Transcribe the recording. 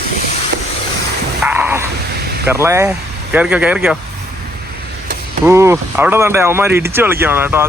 കയറലേ, കയറിക്കോ കയറിക്കോ. അവിടെ തന്നെ അവന്മാർ ഇടിച്ചു കളിക്കുകയാണ് കേട്ടോ.